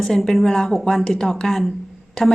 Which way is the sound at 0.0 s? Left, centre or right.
Centre.